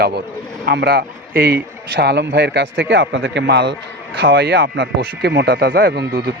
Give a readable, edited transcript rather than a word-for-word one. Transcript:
যাবৎ। আমরা এই শাহ আলম ভাইয়ের কাছ থেকে আপনাদেরকে মাল খাওয়াইয়ে আপনার পশুকে মোটা তাজা এবং দুধ।